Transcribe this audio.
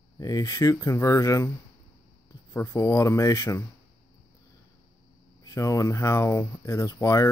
A chute conversion for full automation, showing how it is wired.